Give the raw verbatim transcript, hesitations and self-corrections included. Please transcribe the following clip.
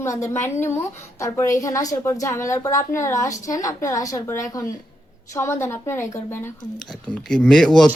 আমাদের মাইনে নিমু। তারপরে এখানে আসার পর ঝামেলার পর আপনারা আসছেন, আপনারা আসার পর এখন সমাধান আপনারাই করবেন। এখন এখন কি মেয়ে ও?